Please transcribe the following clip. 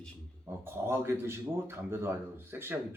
거하게 드시고 담배도 아주 섹시하게.